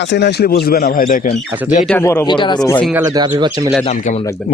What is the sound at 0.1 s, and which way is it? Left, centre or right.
Speech, left.